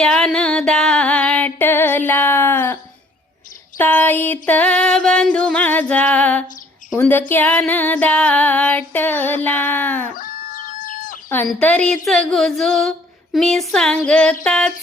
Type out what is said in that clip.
दाटला, ताईत बंधू माझा उंदक्यान दाटला. अंतरीच गुजू मी सांगताच.